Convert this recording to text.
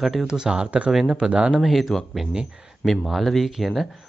කටයුතු සාර්ථක වෙන්න ප්‍රධානම හේතුවක් වෙන්නේ මේ මාලවී කියන.